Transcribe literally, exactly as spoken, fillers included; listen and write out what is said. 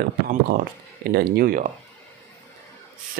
Palm Court in the New York.